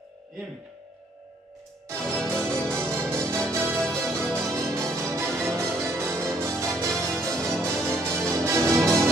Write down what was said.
İyi mi?